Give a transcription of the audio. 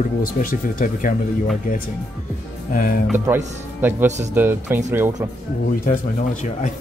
Especially for the type of camera that you are getting. The price, like versus the 23 Ultra. Well, you test my knowledge here. I